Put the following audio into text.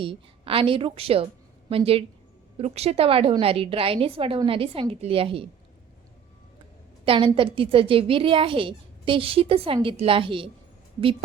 आणि वृक्ष म्हणजे वृक्षता वाढवणारी, ड्रायनेस वाढवणारी सांगितली आहे. त्यानंतर तिचं जे वीर्य आहे ते शीत सांगितलं आहे.